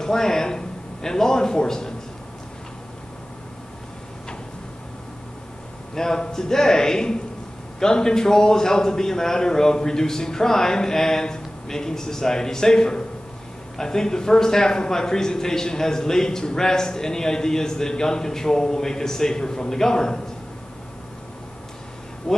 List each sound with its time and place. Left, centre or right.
0.0 s a man's voice: centre
5.9 s a man's voice: centre